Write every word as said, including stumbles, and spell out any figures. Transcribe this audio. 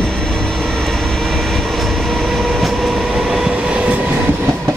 (no speech)